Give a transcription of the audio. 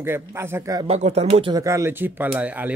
Que va a costar mucho sacarle chispa a la.